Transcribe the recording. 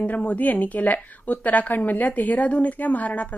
मोदी यांनी केलंय. उत्तराखंडमधल्या देहरादून इथल्या महाराणा.